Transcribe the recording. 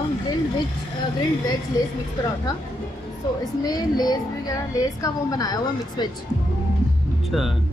Grilled veg Lay's mix paratha. तो इसमें लेज वगैरह, लेज का वो बनाया हुआ मिक्स वेज। अच्छा।